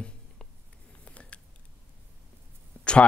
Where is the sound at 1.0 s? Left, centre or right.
Left.